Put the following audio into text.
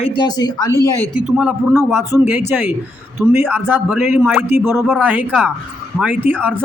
माहिती अशी आलेली आहे, ती तुम्हाला पूर्ण वाचून घ्यायची आहे. तुम्ही अर्जात भरलेली माहिती बरोबर आहे का? माहिती अर्ज.